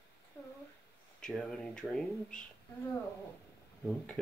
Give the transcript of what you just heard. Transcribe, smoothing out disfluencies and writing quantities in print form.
Do you have any dreams? No. Okay.